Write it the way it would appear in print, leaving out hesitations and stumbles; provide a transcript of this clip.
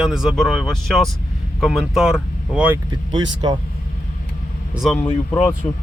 Я не забираю ваш час. Коментар, лайк, підписка за мою працю.